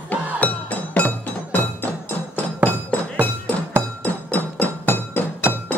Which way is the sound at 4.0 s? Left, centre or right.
Centre.